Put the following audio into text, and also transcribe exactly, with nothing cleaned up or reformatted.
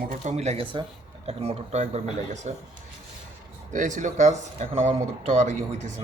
মোটরটাও মিলে গেছে, এখন মোটরটাও একবার মিলে গেছে। তো এই ছিল কাজ। এখন আমার মোটরটাও আর ইয়ে হইতেছে।